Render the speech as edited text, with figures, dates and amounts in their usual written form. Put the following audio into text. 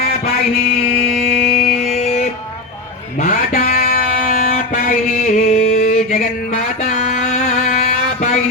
పాహి మాతా పాహి జగన్మాతా పాహి.